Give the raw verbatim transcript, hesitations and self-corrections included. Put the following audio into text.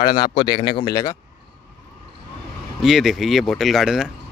Garden आपको देखने को मिलेगा। ये देखिए, ये बोटल गार्डन है।